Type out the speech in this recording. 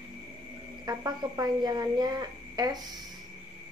Apa kepanjangannya S?